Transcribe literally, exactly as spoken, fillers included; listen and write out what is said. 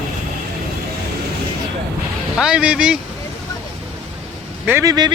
Hi baby, baby, baby.